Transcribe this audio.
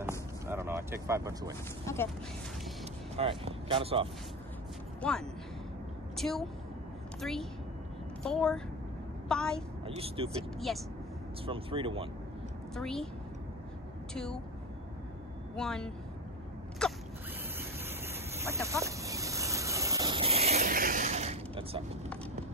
I don't know, I take $5 away. Okay. All right, count us off. 1, 2, 3, 4, 5. Are you stupid? 6. Yes. It's from 3 to 1. 3, 2, 1, go! What the fuck? That sucked.